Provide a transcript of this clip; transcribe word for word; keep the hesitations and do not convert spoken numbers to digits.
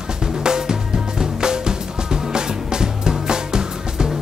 (no speech)